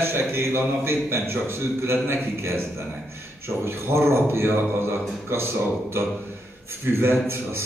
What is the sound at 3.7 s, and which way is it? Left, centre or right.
A man's voice, right.